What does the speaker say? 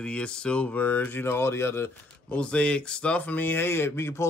Silvers, you know, all the other mosaic stuff. I mean, hey, we can pull.